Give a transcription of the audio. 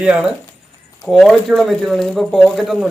ആണ്. ക്വാളിറ്റിയുള്ള മെറ്റീരിയലാണ്. ഇനിയിപ്പോൾ പോക്കറ്റൊന്നും.